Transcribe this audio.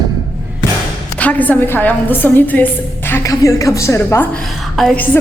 Tak zamykają, dosłownie tu jest taka wielka przerwa, a jak się